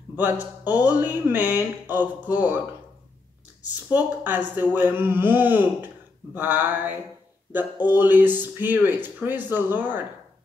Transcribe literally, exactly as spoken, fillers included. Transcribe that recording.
But holy men of God spoke as they were moved by the Holy Spirit. Praise the Lord.